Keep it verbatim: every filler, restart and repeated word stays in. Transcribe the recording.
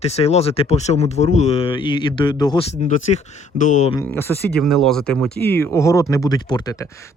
І лазити по всьому двору, е, і, і до, до, гос- до цих до м, сусідів не лазитимуть, і огород не будуть портити.